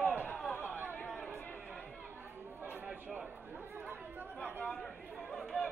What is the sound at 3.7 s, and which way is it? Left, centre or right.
Chatter, right.